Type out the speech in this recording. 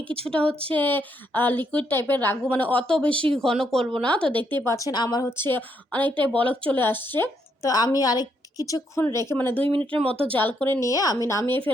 কিছুটা হচ্ছে লিকুইড টাইপের রাখবো, মানে অত বেশি ঘন করব না। তো দেখতেই পাচ্ছেন আমার হচ্ছে অনেকটাই বলক চলে আসছে। তো আমি আরেক কিছুক্ষণ রেখে মানে 2 মিনিটের মতো জাল করে নিয়ে আমি নামিয়ে।